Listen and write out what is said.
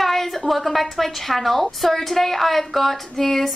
Guys, welcome back to my channel. So today I've got this